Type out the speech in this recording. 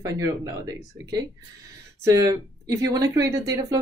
Find your own nowadays, okay? So if you want to create a data flow